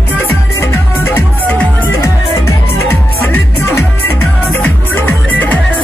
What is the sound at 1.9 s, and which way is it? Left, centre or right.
Music, left.